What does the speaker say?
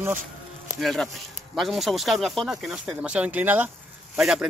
En el rappel. Vamos a buscar una zona que no esté demasiado inclinada para ir aprendiendo.